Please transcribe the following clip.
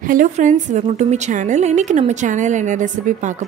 Hello friends, welcome to my channel. இன்றைக்கி நம்ம சேனலில் என்ன ரெசிபி பார்க்க